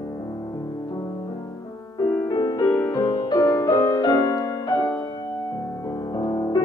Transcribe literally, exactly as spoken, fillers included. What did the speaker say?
(no speech)